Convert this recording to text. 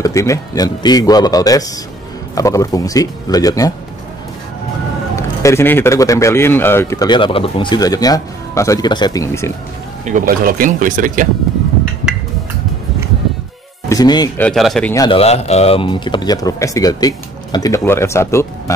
Deketin ya, nanti gua bakal tes apakah berfungsi derajatnya. Oke, di sini heaternya gue tempelin, kita lihat apakah berfungsi derajatnya. Langsung aja kita setting di sini. Ini gue bakal colokin ke listrik ya. Di sini cara settingnya adalah kita pencet huruf S 3 detik, nanti dia keluar F1. Nah,